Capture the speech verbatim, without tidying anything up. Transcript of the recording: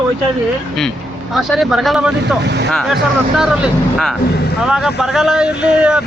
ಹೋಯ್ತಾ ಇದ್ವಿ. ಹ್ಞೂ ಆ ಸರಿ ಬರಗಾಲ ಬಂದಿತ್ತು ಹಾ. ಎರಡ್ ಸಾವಿರದ ಹದಿನಾರರಲ್ಲಿ. ಹಾಂ. ಅವಾಗ ಬರಗಾಲ ಇರ್ಲಿ.